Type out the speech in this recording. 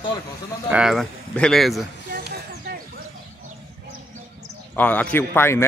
É, né? Beleza. Ó, aqui o painel.